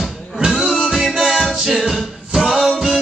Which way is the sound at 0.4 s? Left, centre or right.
Centre.